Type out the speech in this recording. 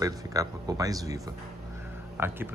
Para ele ficar com a cor mais viva. Aqui.